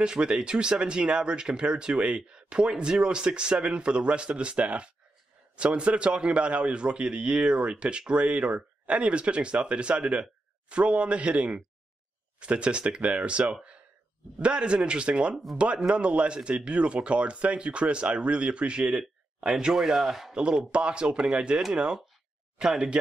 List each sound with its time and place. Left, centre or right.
0.0 s speech: right; by 20.3 s centre
20.3 s speech: right
22.6 s speech: centre